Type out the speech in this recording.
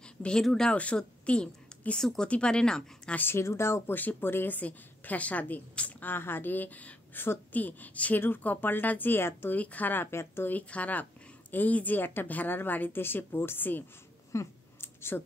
ভেরুটাও সত্যি কিছু করতে পারে না, আর শেরুটাও বসে পড়ে গেছে ফ্যাসাদে। আহারে, সত্যি শেরুর কপালটা যে এতই খারাপ, এতই খারাপ, এই যে একটা ভেড়ার বাড়িতে এসে পড়ছে। সত্যি।